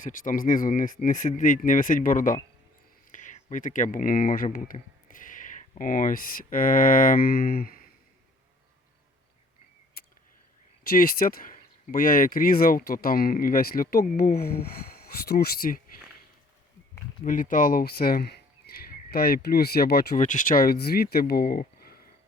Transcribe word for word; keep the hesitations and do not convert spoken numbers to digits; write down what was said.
Чи там знизу не, не сидить, не висить борода. Бо і таке бу- може бути. Ось. Ем... Чистять, бо я як різав, то там і весь льоток був в стружці, вилітало все. Та і плюс я бачу, вичищають звідти, бо.